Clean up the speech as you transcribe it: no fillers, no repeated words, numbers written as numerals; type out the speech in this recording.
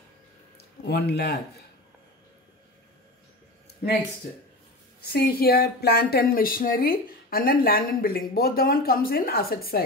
1 lakh. Next, see here plant and machinery and then land and building. Both the one comes in asset side.